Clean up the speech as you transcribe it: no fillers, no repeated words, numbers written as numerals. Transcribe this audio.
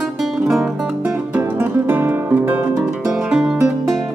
(no speech)